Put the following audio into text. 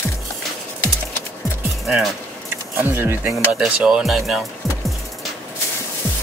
Man, I'm just be thinking about that shit all night now.